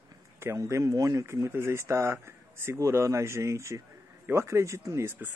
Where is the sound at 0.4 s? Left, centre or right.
Right.